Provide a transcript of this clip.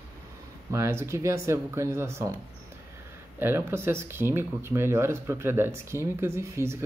Mas o que vem a ser a vulcanização? Ela é um processo químico que melhora as propriedades químicas e físicas.